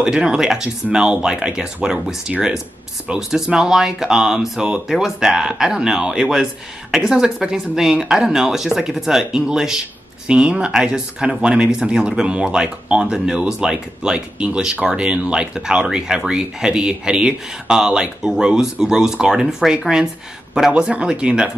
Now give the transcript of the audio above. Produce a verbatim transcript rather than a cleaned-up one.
It didn't really actually smell like, I guess, what a wisteria is supposed to smell like. Um, so there was that. I don't know. It was, I guess I was expecting something, I don't know. It's just like if it's a English theme, I just kind of wanted maybe something a little bit more like on the nose, like like English garden, like the powdery, heavy, heavy, heady, uh, like rose, rose garden fragrance. But I wasn't really getting that from